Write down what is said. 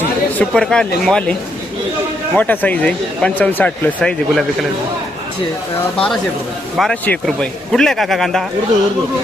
Super का माल आहे, मोठा साईज आहे, 55-60 प्लस साईज आहे, गुलाबी कलर. 1200 रुपये. 1201 रुपये. कुठला आहे काका कांदा? उर्दू, उर्दू.